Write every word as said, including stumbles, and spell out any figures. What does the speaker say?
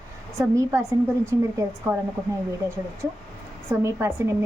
So మీ person గురించి మీరు తెలుసుకోవాలనుకుంటున్న ఈ వీడియో చూడొచ్చు. సో మీ పర్సన్ ఎన్ని